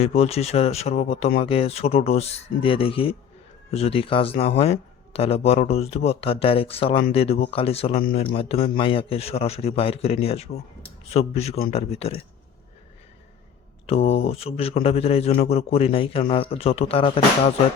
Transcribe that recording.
আমি বলছি সর্বপ্রথম আগে ছোট ডোজ দিয়ে দেখি, যদি কাজ না হয় তাহলে বড় ডোজ দেবো, অর্থাৎ ডাইরেক্ট চালান দিয়ে দেবো। কালি চালানের মাধ্যমে মাইয়াকে সরাসরি বাইর করে নিয়ে আসবো 24 ঘন্টার ভিতরে। তো 24 ঘন্টার ভিতরে এই জন্য করে করি নাই, কেননা যত তাড়াতাড়ি কাজ হয়।